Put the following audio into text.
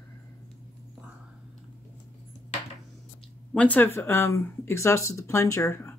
Once I've exhausted the plunger,